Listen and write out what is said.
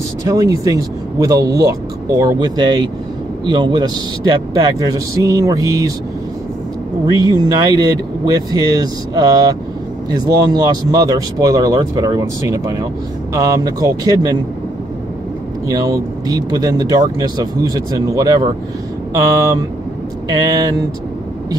Telling you things with a look or with a, you know, with a step back. There's a scene where he's reunited with his long-lost mother, spoiler alerts, but everyone's seen it by now, Nicole Kidman, you know, deep within the darkness of Who's It's and whatever. And